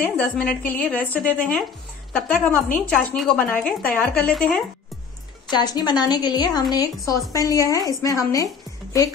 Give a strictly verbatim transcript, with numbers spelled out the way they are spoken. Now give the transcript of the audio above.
दस मिनट के लिए रेस्ट देते हैं। तब तक हम अपनी चाशनी को बना के तैयार कर लेते हैं। चाशनी बनाने के लिए हमने एक सॉस पैन लिया है। इसमें हमने एक।